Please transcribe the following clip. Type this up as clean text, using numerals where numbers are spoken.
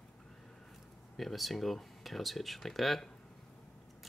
We have a single cow's hitch like that.